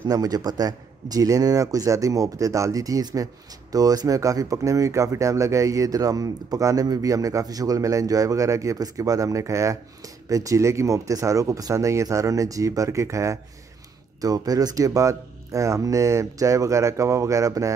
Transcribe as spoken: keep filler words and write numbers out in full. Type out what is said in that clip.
इतना मुझे पता है। झीले ने ना कुछ ज़्यादा ही मोहब्बतें डाल दी थी इसमें, तो इसमें काफ़ी पकने में भी काफ़ी टाइम लगा है। ये इधर हम पकाने में भी हमने काफ़ी शुगल मेला एंजॉय वगैरह किया। फिर इसके बाद हमने खाया, फिर झीले की मोहब्बतें सारों को पसंद आई हैं, सारों ने जी भर के खाया। तो फिर उसके बाद हमने चाय वगैरह, कहवा वगैरह बनाया।